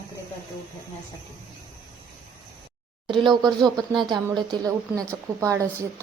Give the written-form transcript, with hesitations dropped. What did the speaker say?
नखरे करते उठण्यासाठी. तरी लवकर झोपत नाही, त्यामुळे तिला उठण्याचा खूप आळस येतो.